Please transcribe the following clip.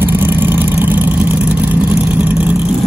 (no speech)